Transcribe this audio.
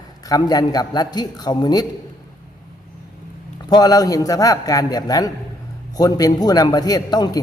ค้ำยันกับลัทธิคอมมิวนิสต์ พอเราเห็นสภาพการแบบนั้น คนเป็นผู้นำประเทศต้องเก่ง